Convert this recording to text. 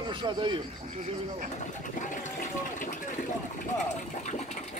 Strada io, ci sono.